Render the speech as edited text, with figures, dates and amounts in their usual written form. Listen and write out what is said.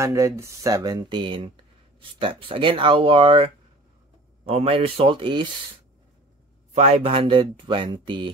117 steps. Again, my result is 520.